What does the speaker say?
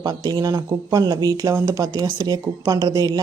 பார்த்தீங்கன்னா நான் குக் பண்ணல. வீட்டில் வந்து பார்த்தீங்கன்னா சரியாக குக் பண்ணுறதே இல்லை.